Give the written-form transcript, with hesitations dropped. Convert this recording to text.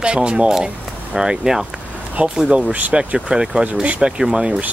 Mall. All right, now, hopefully they'll respect your credit cards, respect your money,